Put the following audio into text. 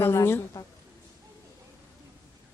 Ні? Залежно, так.